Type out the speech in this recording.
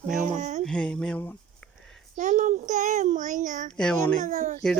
মেহমান, হ্যাঁ মেহমান। মেহমান তো এমন। এমনই।